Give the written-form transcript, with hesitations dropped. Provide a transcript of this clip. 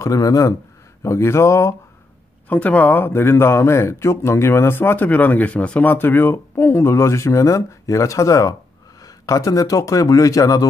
그러면은 여기서 상태바 내린 다음에 쭉 넘기면은 스마트뷰라는 게 있습니다. 스마트뷰 뽕 눌러주시면은 얘가 찾아요. 같은 네트워크에 물려있지 않아도.